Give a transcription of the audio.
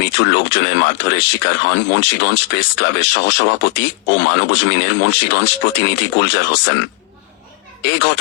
মিঠুর লোকজনের মারধরের শিকার হন মুন্সিগঞ্জ প্রেস ক্লাবের সহসভাপতি ও মানবজমিনের মুন্সিগঞ্জ প্রতিনিধি গুলজার হোসেন। এ।